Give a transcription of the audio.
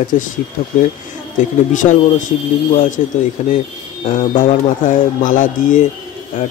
আছে শিব ঠাকুরের। তো এখানে বিশাল বড় শিবলিঙ্গ আছে। তো এখানে বাবার মাথায় মালা দিয়ে।